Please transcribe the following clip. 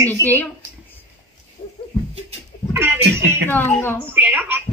Niam tsev. Ngon ngon.